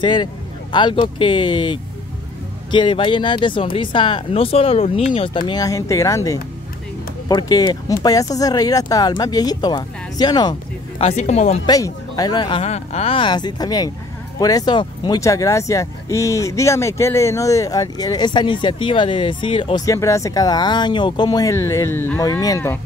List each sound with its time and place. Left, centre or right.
0.0 s speech: centre
11.0 s speech: left
11.6 s speech: centre